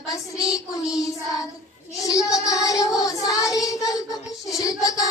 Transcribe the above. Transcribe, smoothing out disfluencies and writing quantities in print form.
तपस्वी कुणी साधू, शिल्पकार हो सारे कल्प, शिल्पकार.